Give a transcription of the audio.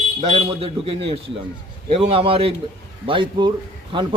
ব্যাগের মধ্যে ঢুকে নিয়ে এসেছিলাম। এবং আমার এই বাজিতপুর খান।